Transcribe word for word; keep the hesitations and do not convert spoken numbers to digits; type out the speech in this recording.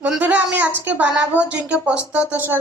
বন্ধুরা, আমি আজকে বানাবো ঝিঙ্গে পোস্ত। তো।